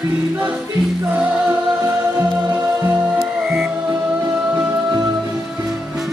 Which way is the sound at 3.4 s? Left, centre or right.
Centre.